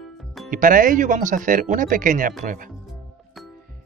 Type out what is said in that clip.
Y para ello vamos a hacer una pequeña prueba.